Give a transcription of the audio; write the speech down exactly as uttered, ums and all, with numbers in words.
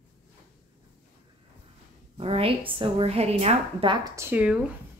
All right, so we're heading out back to